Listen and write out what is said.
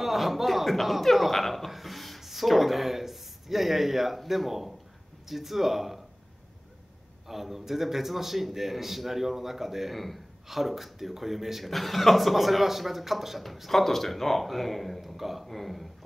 まあなんていうのかな。そうね。いやいやいや、でも実は全然別のシーンで、シナリオの中で、ハルクっていう固有名詞が出てきた。まあそれは芝居でカットしちゃったんですけど。カットしてんな。とか、